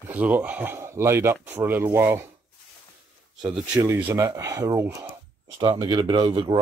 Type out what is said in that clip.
Because I got laid up for a little while. So the chillies and that are all starting to get a bit overgrown.